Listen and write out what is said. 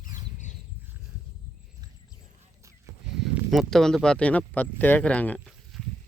மொத்தம் வந்து பார்த்தீங்கன்னா 10 ஏக்கராங்க.